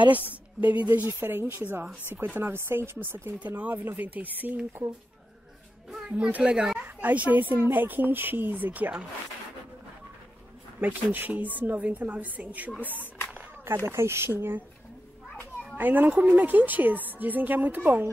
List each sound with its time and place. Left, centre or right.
0.1 s a woman's voice: right
3.3 s a woman's voice: right
6.0 s speech: right
6.8 s a woman's voice: right
10.8 s a woman's voice: right
13.8 s speech: right
15.8 s a woman's voice: right